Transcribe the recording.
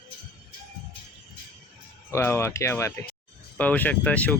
वा वा, क्या बात आहे. पाहू शकता शिव.